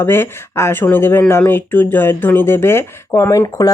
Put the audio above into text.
হবে। আর শনিদেবের নামে একটু জয়ধ্বনি দেবে। কমেন্ট খোলা।